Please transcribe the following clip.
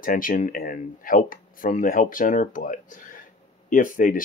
Attention and help from the help center, but if they